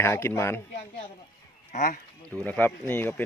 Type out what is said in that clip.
หากินหมาน ฮะ ดูนะครับ นี่ก็เป็น